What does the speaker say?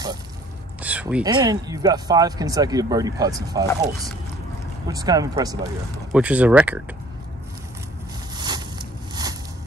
Putt. Sweet. And you've got 5 consecutive birdie putts in 5 holes, which is kind of impressive out here. Which is a record.